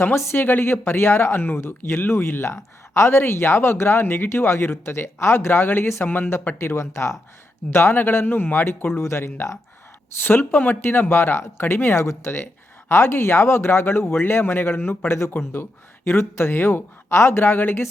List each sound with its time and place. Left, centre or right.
0.2 s speech: left
6.6 s speech: left
7.7 s speech: left
7.9 s speech: left
9.0 s speech: left
10.2 s speech: left
17.1 s speech: left